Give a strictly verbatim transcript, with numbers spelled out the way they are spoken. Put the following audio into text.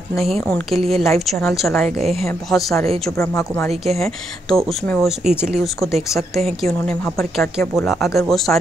नहीं, उनके लिए लाइव चैनल चलाए गए हैं बहुत सारे जो ब्रह्मा कुमारी के हैं, तो उसमें वो इजीली उसको देख सकते हैं कि उन्होंने वहाँ पर क्या क्या बोला। अगर वो सारी।